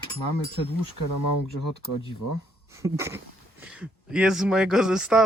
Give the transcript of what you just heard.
Mamy przedłużkę na małą grzechotkę, o dziwo. Jest z mojego zestawu.